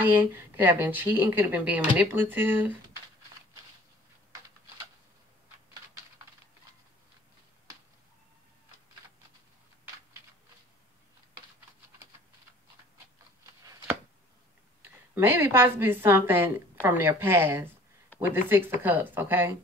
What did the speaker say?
Could have been cheating. Could have been being manipulative. Maybe possibly something from their past with the Six of Cups, okay?